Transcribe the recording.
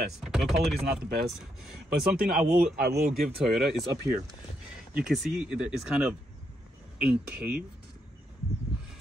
Build quality is not the best, but something I will give Toyota is up here. You can see it's kind of encaved.